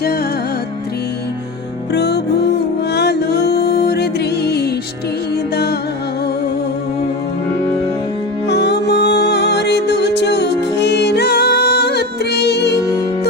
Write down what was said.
যাত্রী, প্রভু আলোর দৃষ্টি দাও। আমার দু চোখে রাত্রি।